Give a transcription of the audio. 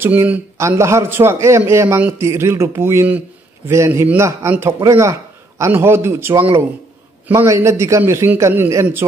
Chungin an la har chhuak em em ang tih rilru puin venhimna an thawk reng a, an haw duh chuang lo. Hmangaihna dika mihring kan in en chuan.